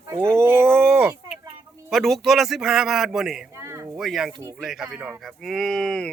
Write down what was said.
โอ้ ไส้ปลาก็มี ปลาดุกตัวละ15 บาทบ่นี่โอ้ยยังถูกเลยครับพี่น้องครับ